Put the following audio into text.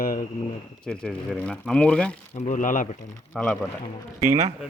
முன்னாடி. சரி சரி சரிங்கண்ணா. நம்ம ஊருங்க? நம்ம ஊர் லாலாப்பேட்டை. லாலாப்பேட்டை. ஓகேங்கண்ணா.